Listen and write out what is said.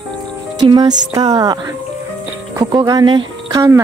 来ました。ここがね、館内。